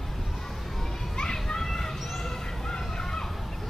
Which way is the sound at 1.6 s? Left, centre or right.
Centre.